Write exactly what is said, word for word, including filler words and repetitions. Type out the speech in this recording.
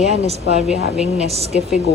And इस बार we having Nescafe.